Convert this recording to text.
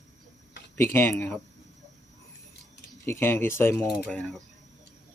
พริกแห้งนะครับ พริกแห้งที่ใส่หม้อไปนะครับ